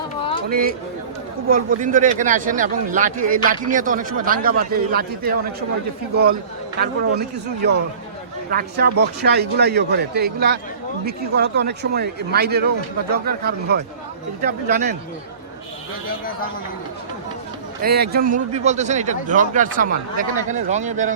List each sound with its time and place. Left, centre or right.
1.5 s a man's voice: right
6.7 s a man's voice: right
16.0 s a man's voice: left
17.8 s a man's voice: right